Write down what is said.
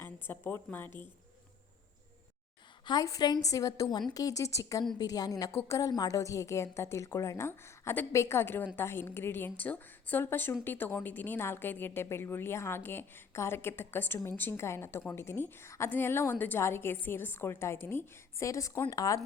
And support ಮಾಡಿ. Hi friends, ಇವತ್ತು 1 kg chicken ಬಿರಿಯಾನಿನ ಕುಕ್ಕರಲ್ಲಿ ಮಾಡೋದು ಹೇಗೆ ಅಂತ ತಿಳ್ಕೊಳ್ಳೋಣ. ಅದಕ್ಕೆ ಬೇಕಾಗಿರುವಂತಹ ಇಂಗ್ರೀಡಿಯೆಂಟ್ಸು: ಸ್ವಲ್ಪ ಶುಂಠಿ ತೊಗೊಂಡಿದ್ದೀನಿ, 4-5 ಗೆಡ್ಡೆ ಬೆಳ್ಳುಳ್ಳಿ, ಹಾಗೆ ಖಾರಕ್ಕೆ ತಕ್ಕಷ್ಟು ಮೆಣಸಿನ್ಕಾಯನ್ನು ತೊಗೊಂಡಿದ್ದೀನಿ. ಅದನ್ನೆಲ್ಲ ಒಂದು ಜಾರಿಗೆ ಸೇರಿಸ್ಕೊಳ್ತಾ ಇದ್ದೀನಿ. ಸೇರಿಸ್ಕೊಂಡು ಆದ.